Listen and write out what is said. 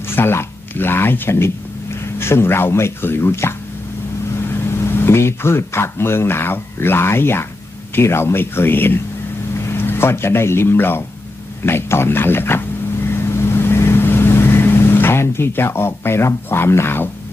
สลัดหลายชนิด ซึ่งเราไม่เคยรู้จัก มีพืชผักเมืองหนาวหลายอย่างที่เราไม่เคยเห็น ก็จะได้ลิ้มลองในตอนนั้นแหละครับ แทนที่จะออกไปรับความหนาว